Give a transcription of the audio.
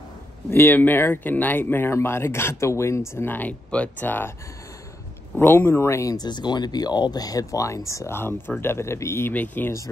The American Nightmare might have got the win tonight, but Roman Reigns is going to be all the headlines for WWE, making his